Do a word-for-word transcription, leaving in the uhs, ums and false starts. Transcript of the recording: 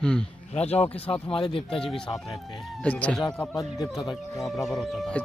राजाओं के साथ हमारे देवता जी भी साथ रहते हैं। अच्छा। राजा का पद देवता तक का बराबर होता था।